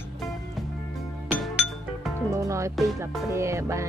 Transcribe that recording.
ចំនួនឲ្យ2ស្លាបព្រាបា